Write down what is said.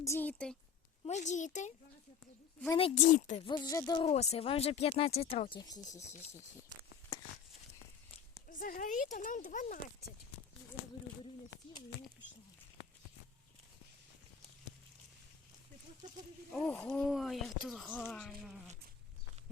Діти. Ми діти. Ви не діти, ви вже дорослі, вам вже 15 років. Хі-хі-хі-хі-хі. Взагалі-то нам 12. Я говорю, Варюня сіла, я пішла. Я просто перевіряю. Ого, як тут гарно.